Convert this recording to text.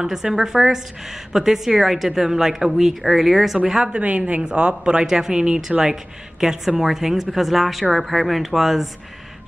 December 1st, but this year I did them like a week earlier. So we have the main things up, but I definitely need to like get some more things because last year our apartment was